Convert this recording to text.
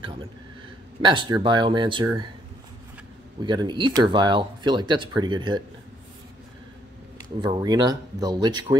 Common. Master Biomancer. We got an Ether Vial. I feel like that's a pretty good hit. Varina, the Lich Queen.